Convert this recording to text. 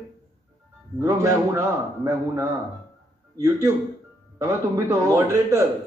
Bro मैं हूं ना, मैं हूं ना। यूट्यूब। तुम भी तो हो। मॉडरेटर।